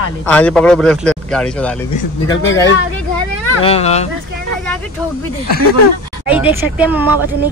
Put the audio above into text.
हाँ जी पकड़ो ब्रेसलेट, गाड़ी चला ली थी। निकलते हैं गाइस। आगे घर है ना, हाँ। उसके अंदर जाके ठोक भी दे। भाई देख सकते हैं मम्मा पता नहीं।